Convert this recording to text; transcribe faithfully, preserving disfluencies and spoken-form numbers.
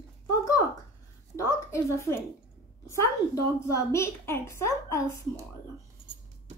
For dog. Dog is a friend. Some dogs are big and some are small.